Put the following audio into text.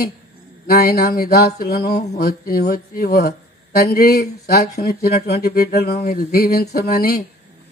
నాయన మీ దాసులను వచ్చి వచ్చి తండ్రి సాక్ష్యం ఇచ్చినటువంటి బిడ్డలను మీరు దీవించమని.